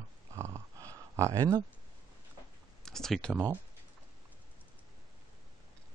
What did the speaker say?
à n, strictement.